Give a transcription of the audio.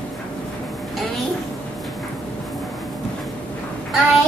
I.